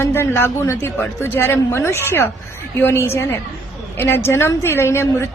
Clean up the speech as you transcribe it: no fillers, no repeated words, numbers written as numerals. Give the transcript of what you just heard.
બંધન લાગુ નથી પડતું. જ્યારે મનુષ્ય યોની છે ને, એના જન્મથી લઈને મૃત્યુ.